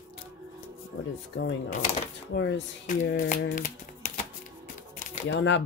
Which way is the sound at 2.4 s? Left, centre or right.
Left.